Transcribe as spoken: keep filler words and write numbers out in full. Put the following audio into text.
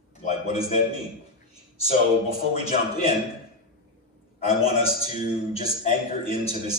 Like, what does that mean? So before we jump in, I want us to just anchor into this.